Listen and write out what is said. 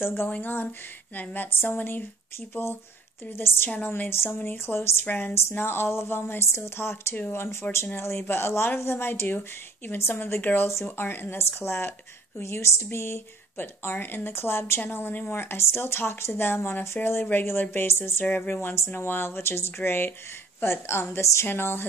Still going on, and I met so many people through this channel, made so many close friends. Not all of them I still talk to, unfortunately, but a lot of them I do. Even some of the girls who aren't in this collab, who used to be, but aren't in the collab channel anymore, I still talk to them on a fairly regular basis or every once in a while, which is great. But this channel